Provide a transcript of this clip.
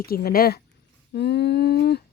กินกันเด้อ